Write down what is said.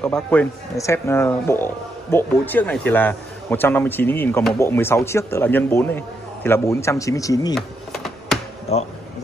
Các bác quên, set bộ bộ 4 chiếc này thì là 159.000, còn một bộ 16 chiếc tức là nhân 4 này thì là 499.000. Đó.